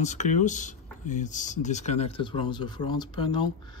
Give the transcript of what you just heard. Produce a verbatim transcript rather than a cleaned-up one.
Screws, it's disconnected from the front panel.